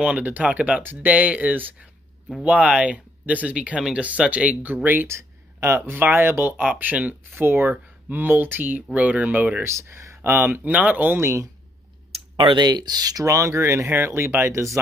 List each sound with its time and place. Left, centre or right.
0.0 s speech: right
2.4 s speech: right
5.0 s a sound: right
5.9 s speech: right
6.7 s speech: right
7.3 s speech: right
8.9 s speech: right
9.6 s speech: right
10.2 s speech: right
11.1 s speech: right
13.2 s speech: right
13.8 s speech: right